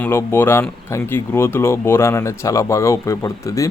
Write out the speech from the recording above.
Boron, కంకి గ్రోత్లో boron అనేది చాలా బాగా ఉపయోగపడుతుంది.